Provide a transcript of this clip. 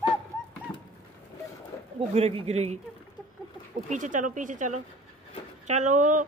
वो गिरेगी गिरेगी, वो पीछे चलो पीछे चलो चलो।